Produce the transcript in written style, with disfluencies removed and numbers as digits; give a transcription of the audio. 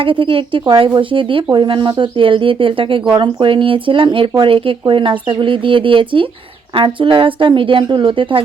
আগে থেকে একটি কড়াই বসিয়ে দিয়ে পরিমাণ মতো তেল দিয়ে তেলটাকে গরম করে নিয়েছিলাম। এরপর এক এক করে নাস্তাগুলি দিয়ে দিয়েছি। আর চুলার আঁচটা মিডিয়াম টু লোতে থাকবে।